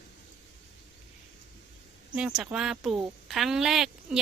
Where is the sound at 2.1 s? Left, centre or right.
Centre.